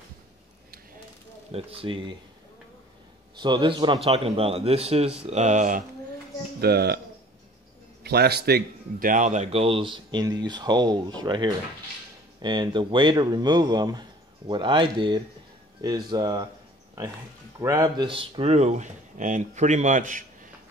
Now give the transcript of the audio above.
Let's see. So this is what I'm talking about. This is the plastic dowel that goes in these holes right here. And the way to remove them, what I did is I grabbed this screw and pretty much